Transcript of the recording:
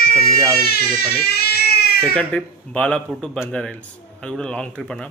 So మీరే ఆలోచించి చెప్పండి. Second trip Balapur to Banjara Hills, అది కూడా లాంగ్ ట్రిప్ అన్న.